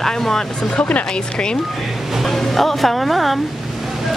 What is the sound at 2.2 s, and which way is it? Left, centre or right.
Speech, centre.